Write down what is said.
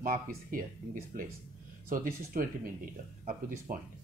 Mark is here in this place. So this is 20 milliliter up to this point.